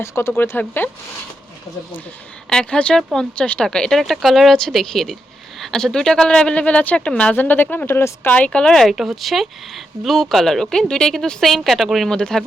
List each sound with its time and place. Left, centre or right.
0.0 s speech: left
2.5 s speech: centre
7.3 s speech: left
7.9 s speech: left
8.4 s speech: centre
8.9 s speech: centre